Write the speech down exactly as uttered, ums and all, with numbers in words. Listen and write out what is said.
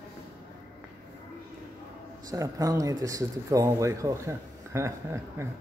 So apparently this is the Galway Hooker.